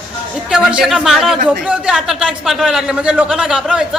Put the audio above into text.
इतक्या वर्ष का म्हाडा झोपले होते, आता टॅक्स पाठवायला लागले, म्हणजे लोकांना घाबरवायचं.